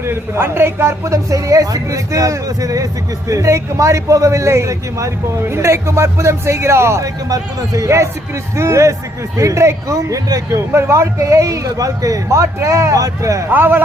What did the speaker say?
எழுப்பினார். அன்றைக்கு அற்புதம் செய்த இயேசு கிறிஸ்து அன்றைக்கு அற்புதம் செய்த இயேசு கிறிஸ்து இன்றைக்கு மாறி போகவில்லை. இன்றைக்கு மாறி போகவில்லை. இன்றைக்கும் அற்புதம் செய்கிறார். இன்றைக்கும் அற்புதம் செய்கிறார். இயேசு கிறிஸ்து இயேசு கிறிஸ்து இன்றைக்கும் இன்றைக்கும் உங்கள் வாழ்க்கையை உங்கள் வாழ்க்கையை மாற்ற மாற்ற. ஆவலாக.